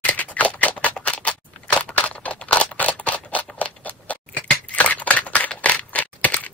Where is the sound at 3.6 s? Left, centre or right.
Left.